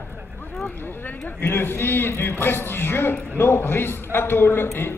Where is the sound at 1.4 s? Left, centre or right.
Left.